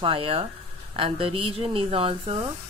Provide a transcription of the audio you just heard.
Fire, and the region is also